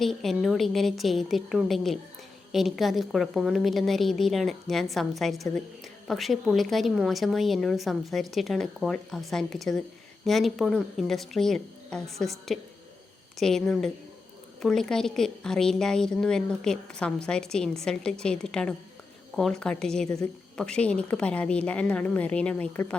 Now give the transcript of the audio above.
എന്നോട് ഇങ്ങനെ ചെയ്തിട്ടുണ്ടെങ്കിൽ എനിക്ക് അതിൽ കുഴപ്പമൊന്നുമില്ലെന്ന രീതിയിലാണ് ഞാൻ സംസാരിച്ചത്. പക്ഷേ പുള്ളിക്കാരി മോശമായി എന്നോട് സംസാരിച്ചിട്ടാണ് കോൾ അവസാനിപ്പിച്ചത്. ഞാനിപ്പോഴും ഇൻഡസ്ട്രിയിൽ എക്സിസ്റ്റ് ചെയ്യുന്നുണ്ട്. പുള്ളിക്കാരിക്ക് അറിയില്ലായിരുന്നുവെന്നൊക്കെ സംസാരിച്ച് ഇൻസൾട്ട് ചെയ്തിട്ടാണ് കോൾ കട്ട് ചെയ്തത്. പക്ഷേ എനിക്ക് പരാതിയില്ല എന്നാണ് മെറീന മൈക്കിൾ.